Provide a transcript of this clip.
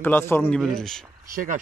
Platform gibi duruyor. Çiçek.